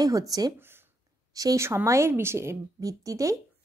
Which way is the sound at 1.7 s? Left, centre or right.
Right.